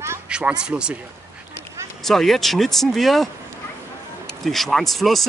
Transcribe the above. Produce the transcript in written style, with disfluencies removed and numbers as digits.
Schwanzflosse her. So, jetzt schnitzen wir die Schwanzflosse.